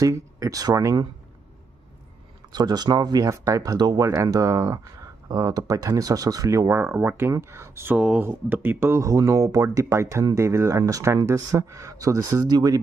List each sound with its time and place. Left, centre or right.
0.0 s speech: right
2.5 s speech: right
12.4 s speech: right